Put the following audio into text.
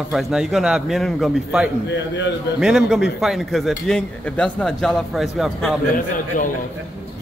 Rice. Now you're going to have me and him going to be fighting. Yeah, they are the best. Me and him going to be fighting because if you ain't, if that's not jollof rice, we have problems. Yeah, that's not jollof.